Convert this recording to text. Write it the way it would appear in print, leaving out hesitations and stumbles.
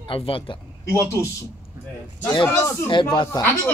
Avatar. Ìwọ tó sùn. Avatar. Àbí kò.